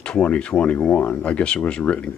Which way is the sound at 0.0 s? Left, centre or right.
Centre.